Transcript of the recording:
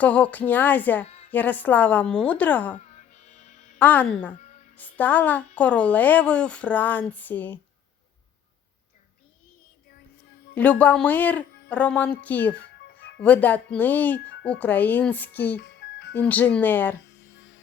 Князя Ярослава Мудрого Анна стала королевою Франції. Любомир Романків – видатний український інженер.